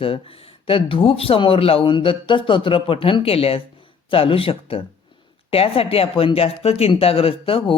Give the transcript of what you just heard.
तर धूप समोर लावून दत्तस्तोत्र पठण केल्यास चालू शकतं. त्यासाठी आपण जास्त चिंताग्रस्त होऊ.